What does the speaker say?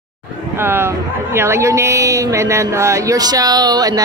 Like your name and then your show and then.